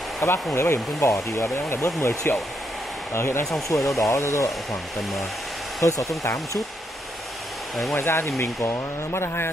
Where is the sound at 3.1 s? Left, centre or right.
Left.